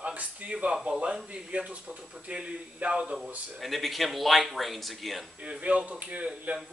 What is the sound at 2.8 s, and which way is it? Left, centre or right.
Speech, right.